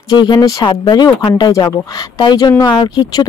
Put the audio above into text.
যেখানে সাতবাড়ি ওখানটায় যাব। তাই জন্য আর কিচ্ছু।